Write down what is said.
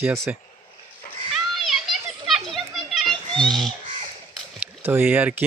আছে। তো এই আর কি।